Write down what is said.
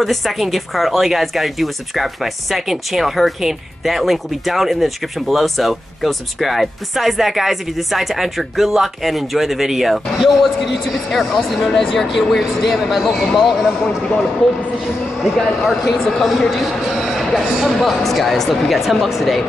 For the second gift card, all you guys gotta do is subscribe to my second channel, Hurricane. That link will be down in the description below, so go subscribe. Besides that, guys, if you decide to enter, good luck and enjoy the video. Yo, what's good, YouTube? It's Eric, also known as the Arcade Warrior. Today I'm at my local mall, and I'm going to be going to pole position. They got an arcade, so come here, dude. We got 10 bucks, guys. Look, we got 10 bucks today.